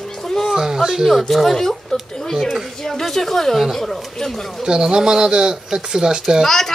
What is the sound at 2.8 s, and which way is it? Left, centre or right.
A child's voice, centre.